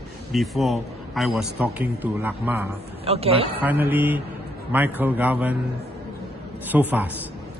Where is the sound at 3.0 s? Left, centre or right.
Centre.